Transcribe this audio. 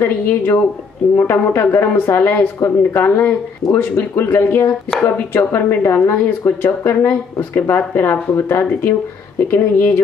ये जो मोटा मोटा गरम मसाला है इसको अब निकालना है। गोश्त बिल्कुल गल गया, इसको अभी चॉपर में डालना है, इसको चॉप करना है। उसके बाद फिर आपको बता देती हूँ। लेकिन ये जो